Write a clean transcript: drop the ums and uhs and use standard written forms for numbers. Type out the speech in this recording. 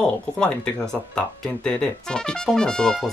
ここまで見てくださった限定で、その1本目の動画講座。